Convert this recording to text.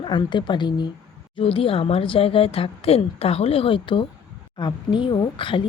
আনতে পারিনি। যদি আমার জায়গায় থাকতেন তাহলে হয়তো আপনিও খালি।